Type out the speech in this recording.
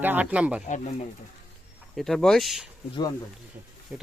এটা 8 নাম্বার। 8 নম্বর এটা। এটার বয়স? জুয়ান ভাই এটা।